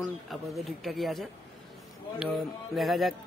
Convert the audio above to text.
আপাতত ঠিকঠাকই আছে। তো দেখা যাক।